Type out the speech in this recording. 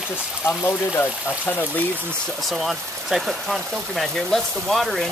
Just unloaded a ton of leaves and so on. So I put pond filter mat here, lets the water in.